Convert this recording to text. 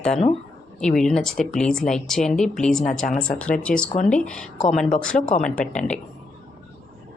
ఈ వీడియో నచ్చితే please like చేయండి. ప్లీజ్ నా ఛానల్ సబ్స్క్రైబ్ చేసుకోండి. కామెంట్ బాక్స్లో కామెంట్ పెట్టండి.